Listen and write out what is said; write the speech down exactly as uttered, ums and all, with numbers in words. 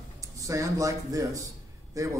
Sand like this, they will.